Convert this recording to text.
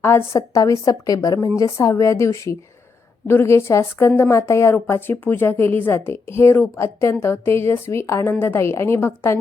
आज 27 सप्टेंबर म्हणजे सहाव्या दिवशी दुर्गेच्या स्कंदमाता या रूपाची पूजा केली जाते. हे रूप अत्यंत तेजस्वी, आनंददायी आणि भक्तांच्या.